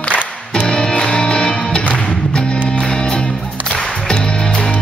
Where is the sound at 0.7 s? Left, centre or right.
Left.